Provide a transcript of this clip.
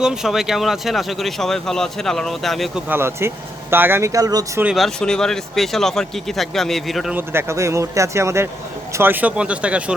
সবাই কেমন আছেন? আশা করি সবাই ভালো আছেন। আল্লাহর রহমতে আমিও খুব ভালো আছি। তো আগামীকাল রোজ শনিবার, শনিবারের স্পেশাল অফার কী কী থাকবে আমি এই ভিডিওটার মধ্যে দেখাবো। এই মুহূর্তে আছি আমাদের 650 টাকার।